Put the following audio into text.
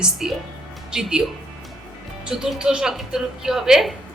তৃতীয়। চতুর্থ সংক্ষিপ্ত রূপ কি হবে?